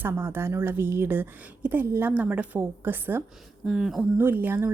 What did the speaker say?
സമാധാനമുള്ള വീട്, ഇതെല്ലാം നമ്മുടെ ഫോക്കസ് ഒന്നുമില്ല.